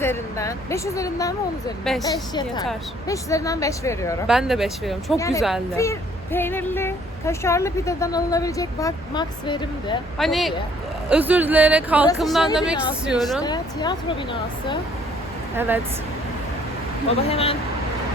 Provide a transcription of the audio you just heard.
Üzerinden. 5 üzerinden mi 10 üzerinden? 5 5 yeter. Yeter. 5 üzerinden 5 veriyorum. Ben de 5 veriyorum. Çok Yani güzeldi. Bir peynirli, kaşarlı pideden alınabilecek bak max verimdi. Hani Çok iyi. özür dileyerek halkımdan Burası şey demek binası istiyorum. işte, tiyatro binası. Evet. Baba hemen.